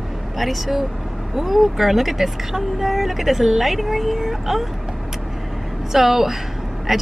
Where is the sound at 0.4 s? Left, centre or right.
Centre.